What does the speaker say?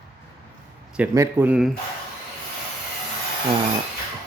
7 เมตรคูณ